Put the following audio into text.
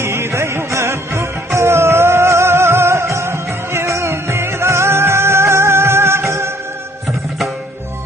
ഗീതയുണർത്തുമ്പോൾ.